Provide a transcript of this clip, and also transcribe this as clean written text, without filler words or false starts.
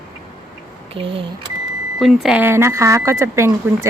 โอเค กุญแจนะคะก็จะเป็นกุญแจ